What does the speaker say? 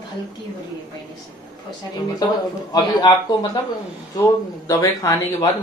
हल्की हो रही है पहले से, शरीर में मतलब अभी आपको मतलब जो दवाई खाने के बाद।